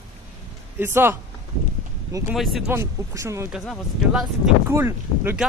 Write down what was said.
Et ça. Donc on va essayer de vendre au prochain magasin parce que là c'était cool. Le gars.